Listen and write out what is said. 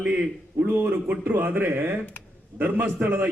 ಅಲ್ಲಿ ಉಳುವವರು ಕೊಟ್ಟರು. ಆದ್ರೆ ಧರ್ಮಸ್ಥಳದ.